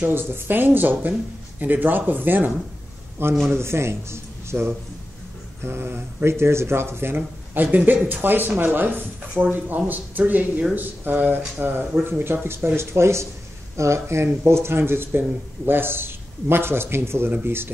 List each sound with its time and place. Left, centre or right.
0.0 s speech: right
7.2 s speech: right